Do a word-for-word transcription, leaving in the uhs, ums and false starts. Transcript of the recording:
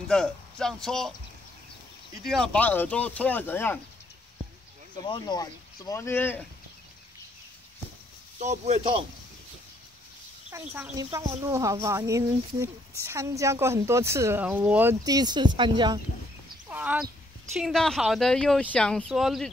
的这样搓，一定要把耳朵搓到怎样？怎么暖，怎么捏都不会痛。班长，你帮我录好不好？你参加过很多次了，我第一次参加。哇，听到好的又想说。